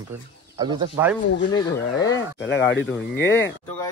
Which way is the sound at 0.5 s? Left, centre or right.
Centre.